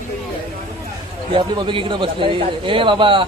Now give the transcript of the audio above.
ती आपली पब्लिक इकडे बसले. ए बाबा.